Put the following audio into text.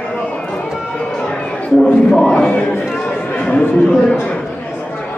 45.